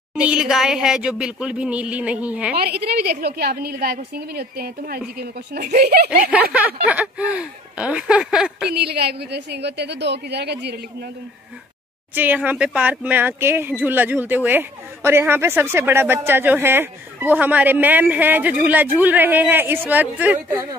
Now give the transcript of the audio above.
नील गाय है जो बिल्कुल भी नीली नहीं है। और इतने भी देख लो कि आप नील गाय को सींग भी नहीं होते हैं। तुम्हारे जीके में क्वेश्चन आ कि नील गाय को कितने सींग होते हैं, तो 2 की जगह 0 लिखना तुम। बच्चे यहाँ पे पार्क में आके झूला झूलते हुए, और यहाँ पे सबसे बड़ा बच्चा जो है वो हमारे मैम हैं जो झूला झूल रहे हैं इस वक्त।